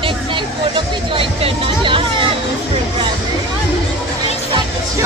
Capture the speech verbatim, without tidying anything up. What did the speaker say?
Next time वो लोग भी ज्वाइन करना चाह रहे हैं उस प्रोग्राम में।